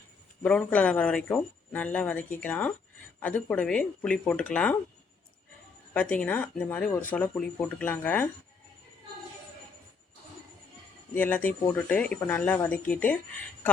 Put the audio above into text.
Brown colour வர வரைக்கும் நல்லா வதக்கிக்கலாம். அது கூடவே புளி போட்டுக்கலாம். பார்த்திங்கன்னா இந்த மாதிரி ஒரு சொலை புளி போட்டுக்கலாங்க. இது எல்லாத்தையும் போட்டுட்டு இப்போ நல்லா வதக்கிட்டு.